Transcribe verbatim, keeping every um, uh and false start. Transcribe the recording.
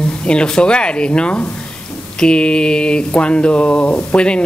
En los hogares, ¿no? Que cuando pueden